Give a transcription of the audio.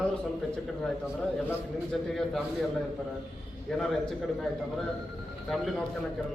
ಏನಾದ್ರು ಸ್ವಲ್ಪ ಹೆಚ್ಚು ಕಡಿಮೆ ಆಯ್ತಂದ್ರೆ ಎಲ್ಲ ನಿಮ್ಮ ಜೊತೆಗೆ ಫ್ಯಾಮ್ಲಿ ಎಲ್ಲ ಇರ್ತಾರೆ. ಏನಾರು ಹೆಚ್ಚು ಕಡಿಮೆ ಆಯ್ತಂದ್ರೆ ಫ್ಯಾಮ್ಲಿ ನೋಡ್ಕೊಳಕ್ಕಿರಲ್ಲ.